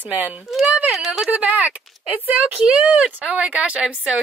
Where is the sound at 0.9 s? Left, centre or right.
Centre.